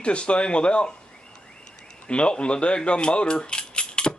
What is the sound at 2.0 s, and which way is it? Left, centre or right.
Speech, left.